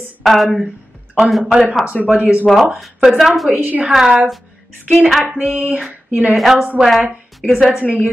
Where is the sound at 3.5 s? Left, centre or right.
Right.